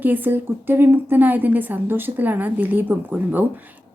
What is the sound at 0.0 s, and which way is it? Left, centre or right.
Speech, right.